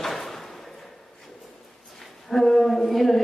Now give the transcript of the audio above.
In